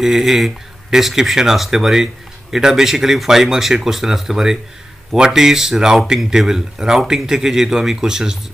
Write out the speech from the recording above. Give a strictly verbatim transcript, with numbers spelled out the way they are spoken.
Description আসতে পারে। এটা বেসিক্যালি ফাইভ মার্কসের কোশ্চেন আসতে পারে। What is routing table? Routing থেকে যেহেতু আমি কোশ্চেন।